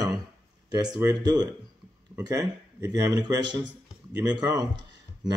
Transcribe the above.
That's the way to do it. Okay? If you have any questions, give me a call.